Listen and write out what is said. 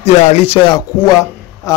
Licha ya kuwa.